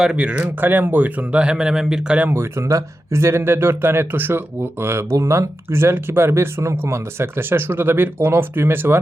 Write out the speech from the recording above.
Bir ürün. Kalem boyutunda, hemen hemen bir kalem boyutunda. Üzerinde 4 tane tuşu bulunan güzel kibar bir sunum kumandası arkadaşlar. Şurada da bir on off düğmesi var.